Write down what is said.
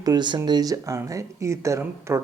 Percentage ആണ് ഈ തരം.